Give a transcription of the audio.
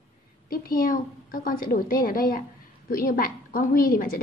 Tiếp theo, các con sẽ đổi tên ở đây ạ. Ví dụ như bạn Quang Huy thì bạn sẽ.